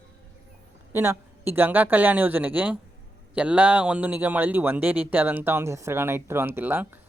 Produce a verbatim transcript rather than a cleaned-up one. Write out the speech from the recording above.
ಇನ್ನು ಈ ಗಂಗಾ ಕಲ್ಯಾಣ ಯೋಜನೆಗೆ ಎಲ್ಲ ಒಂದು ನಿಗಮಗಳಲ್ಲಿ ಒಂದೇ ರೀತಿಯಾದಂಥ ಒಂದು ಹೆಸರುಗಳನ್ನ ಇಟ್ಟಿರುವಂತಿಲ್ಲ.